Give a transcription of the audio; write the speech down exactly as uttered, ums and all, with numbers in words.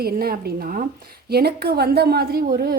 என்ன அப்படின்னா, எனக்கு வந்த மாதிரி ஒரு.